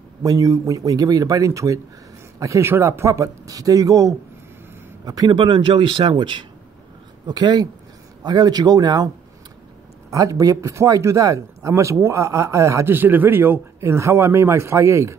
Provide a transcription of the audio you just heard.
When you give it a bite into it, I can't show that part, but there you go. A peanut butter and jelly sandwich. Okay? I got to let you go now. But before I do that, I just did a video in how I made my fried egg.